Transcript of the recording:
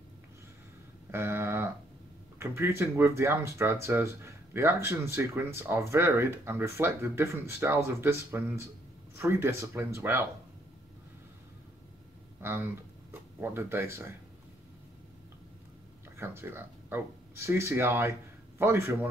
Computing with the Amstrad says the action sequence are varied and reflect the different styles of disciplines, three disciplines well. And what did they say? I can't see that. Oh, CCI, value for